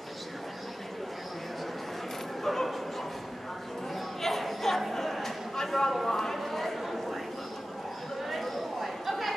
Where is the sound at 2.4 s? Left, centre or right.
Centre.